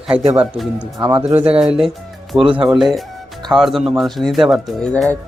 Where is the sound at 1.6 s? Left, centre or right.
Centre.